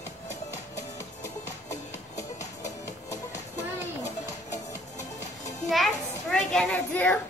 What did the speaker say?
Next, we're gonna do